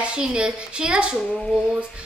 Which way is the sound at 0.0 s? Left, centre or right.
Centre.